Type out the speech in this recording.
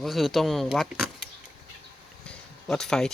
ก็คือต้องวัดไฟ